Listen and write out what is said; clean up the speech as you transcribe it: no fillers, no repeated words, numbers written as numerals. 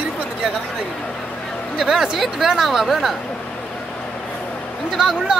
திருப்பி வந்துட்டியா? கதைக்கு இங்க வேணாம், சீட்டு வேணாமா, வேணாம். இங்க வாங்க, உள்ள.